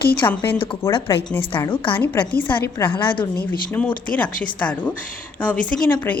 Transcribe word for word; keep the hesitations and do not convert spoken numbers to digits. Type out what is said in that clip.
చంపేందుకు కూడా ప్రయత్నిస్తాడు. కానీ ప్రతిసారి ప్రహ్లాదుడిని విష్ణుమూర్తి రక్షిస్తాడు. విసిగిన.